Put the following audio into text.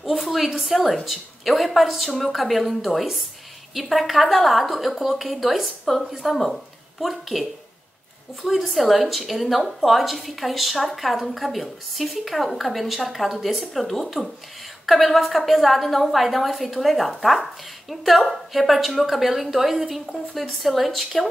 O fluido selante. Eu reparti o meu cabelo em dois e para cada lado eu coloquei dois pumps na mão. Por quê? O fluido selante, ele não pode ficar encharcado no cabelo. Se ficar o cabelo encharcado desse produto, o cabelo vai ficar pesado e não vai dar um efeito legal, tá? Então, reparti meu cabelo em dois e vim com o fluido selante, que é um